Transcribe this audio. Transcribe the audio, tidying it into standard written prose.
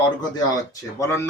অর্ঘ্য দেওয়া হচ্ছে। বলুন।